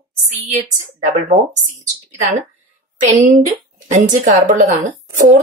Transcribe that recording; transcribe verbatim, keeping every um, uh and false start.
C H double bond C H two. ഇതാണ് pent, അഞ്ച് carbon ഉള്ളതാണ്. ഫോർ.